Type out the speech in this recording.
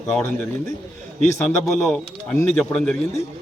రావడం జరిగింది. ఈ సందర్భంలో అన్ని చెప్పడం జరిగింది.